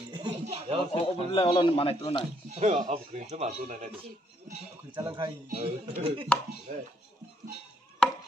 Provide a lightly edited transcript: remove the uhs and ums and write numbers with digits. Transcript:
O bole olo manai tro nai. Abo kring se ma tu nai nai. Khui chalang khai.